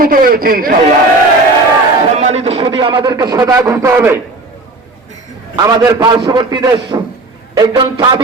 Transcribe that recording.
রয়েছে ইনশাআল্লাহ। সম্মানিত সুধী, আমাদেরকে সজাগ হতে হবে। আমাদের পার্শ্ববর্তী দেশ একজন চাবি।